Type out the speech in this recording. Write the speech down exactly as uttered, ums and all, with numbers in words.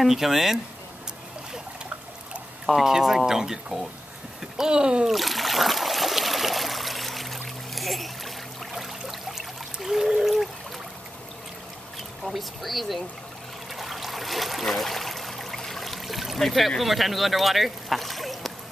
You coming in? The kids like don't get cold. Ooh. Oh, he's freezing. Yeah. Like, one more time to go underwater.